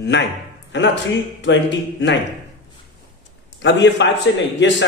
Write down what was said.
है ना, 329। अब ये 5 से नहीं, ये